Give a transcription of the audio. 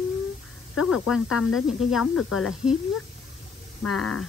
Rất là quan tâm đến những cái giống được gọi là hiếm nhất mà.